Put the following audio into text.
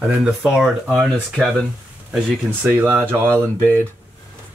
And then the forward owner's cabin, as you can see, large island bed.